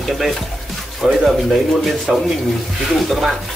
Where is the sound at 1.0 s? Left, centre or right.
Centre.